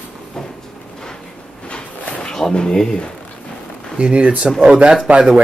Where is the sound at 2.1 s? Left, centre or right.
Centre.